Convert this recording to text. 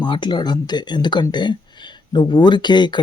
మాట్లాడు అంతే. ఎందుకంటే నువ్వు ఊరికే ఇక్కడ.